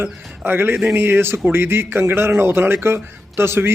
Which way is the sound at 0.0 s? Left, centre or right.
Right.